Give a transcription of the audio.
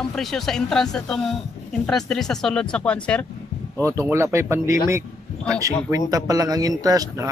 Ang presyo sa entrance atong entrance diri sa sulod sa kuan, sir? Oh, tung wala pa'y pandemic, tag 50 pa lang ang interest.